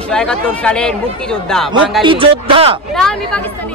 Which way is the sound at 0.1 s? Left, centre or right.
Centre.